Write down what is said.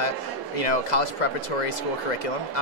college preparatory school curriculum.